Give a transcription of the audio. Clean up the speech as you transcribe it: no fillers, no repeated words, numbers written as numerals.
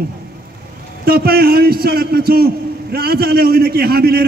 तपाईँ हामी सडकमा छौँ, राजाले होइन कि हामीले।